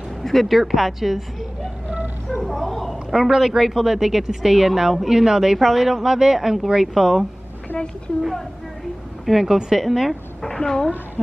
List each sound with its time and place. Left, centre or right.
0.2 s speech: centre
2.4 s speech: centre
3.1 s speech: centre
5.6 s speech: centre
6.0 s speech: centre
7.0 s speech: centre
9.2 s speech: centre
10.5 s speech: centre